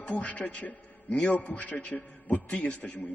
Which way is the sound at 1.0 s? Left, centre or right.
Centre.